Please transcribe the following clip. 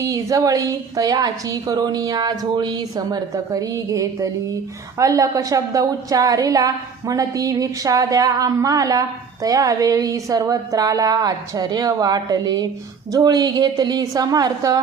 जवळी तयाची करोनिया झोळी समर्थ करी घेतली. अल्लक शब्द उच्चारिला, म्हणती भिक्षा द्या आम्हाला. तयावेळी सर्वत्राला आश्चर्य वाटले. झोळी घेतली समर्थ.